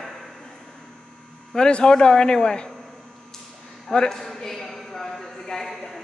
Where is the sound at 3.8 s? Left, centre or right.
Centre.